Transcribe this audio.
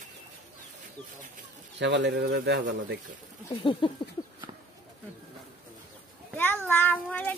শেফালির দেখা জানা দেখো। ইয়াল্লা।